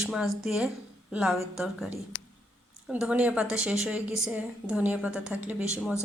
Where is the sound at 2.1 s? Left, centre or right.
Left.